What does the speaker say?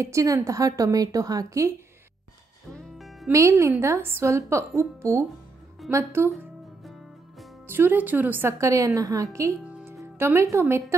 ಹೆಚ್ಚಿದಂತಹ tomato ಹಾಕಿ, ಮೇಲಿನಿಂದ ಸ್ವಲ್ಪ ಉಪ್ಪು ಮತ್ತು ಚೂರು ಚೂರು ಸಕ್ಕರೆಯನ್ನು ಹಾಕಿ ಟೊಮೆಟೊ ಮೆತ್ತ.